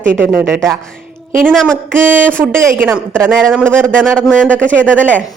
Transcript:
എത്തിയിട്ടുണ്ട് കേട്ടാ. ഇനി നമുക്ക് ഫുഡ് കഴിക്കണം. ഇത്ര നേരം നമ്മൾ വെറുതെ നടന്ന് എന്തൊക്കെ ചെയ്തതല്ലേ.